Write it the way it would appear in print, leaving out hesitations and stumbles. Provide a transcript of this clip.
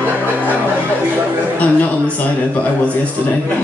I'm not on the cider, but I was yesterday.